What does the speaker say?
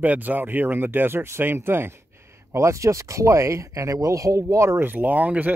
Beds out here in the desert, same thing. Well, that's just clay, and it will hold water as long as it